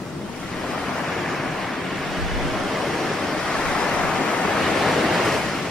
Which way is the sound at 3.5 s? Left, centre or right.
Centre.